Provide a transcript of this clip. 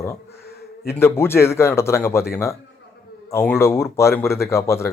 இந்த பூஜை எதுக்காக நடத்துகிறாங்க பார்த்தீங்கன்னா, அவங்களோட ஊர் பாரம்பரியத்தை காப்பாற்றுற.